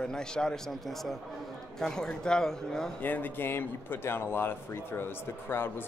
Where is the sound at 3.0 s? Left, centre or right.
Left.